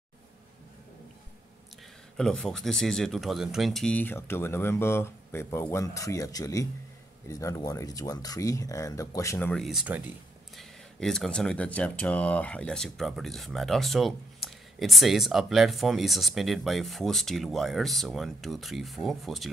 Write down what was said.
Hello folks, this is 2020 October November paper 1-3 actually. It is not 1, it is 1-3, and the question number is 20. It is concerned with the chapter elastic properties of matter. So it says a platform is suspended by four steel wires. So 1, 2, 3, 4, four steel.